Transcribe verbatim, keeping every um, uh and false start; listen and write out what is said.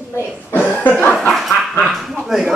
Live. There you go.